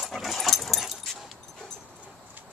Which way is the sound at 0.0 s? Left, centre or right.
Centre.